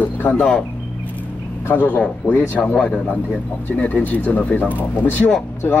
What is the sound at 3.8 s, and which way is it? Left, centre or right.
Speech, left.